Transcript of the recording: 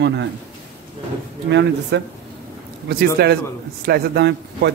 মনে হয়। মেয়োনিজ দিচ্ছে। চিজ স্লাইসের দামে।